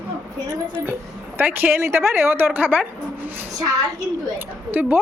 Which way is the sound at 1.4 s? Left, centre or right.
Right.